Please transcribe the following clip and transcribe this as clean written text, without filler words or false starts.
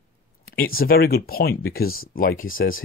It's a very good point because, like he says